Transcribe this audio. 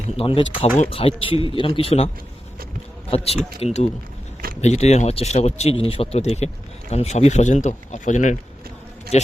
Non veg খাচ্ছি এরকম কিছু না, খাচ্ছি, কিন্তু ভেজিটেরিয়ান হওয়ার চেষ্টা করছি জিনিসপত্র দেখে, কারণ সবই ফ্রোজেন তো, আর ফ্রোজেনের।